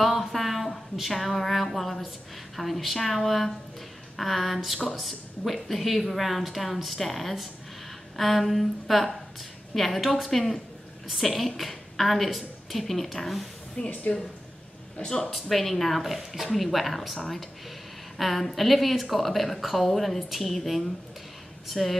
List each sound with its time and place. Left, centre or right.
0.0 s a sound: centre
0.3 s a woman's voice: centre
13.8 s speech: left
15.0 s speech: left
15.5 s a woman's voice: centre
16.5 s a woman's voice: centre